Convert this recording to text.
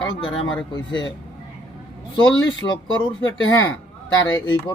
তালুকদারে আমারে কইছে 40 লক্ষর উর্ফে টেহা তারে এই।